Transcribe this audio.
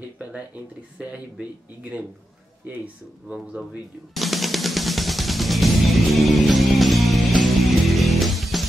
Rei Pelé entre CRB e Grêmio. E é isso, vamos ao vídeo.